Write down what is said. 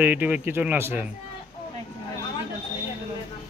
ইউটিউবে কি জন্য আসলেন?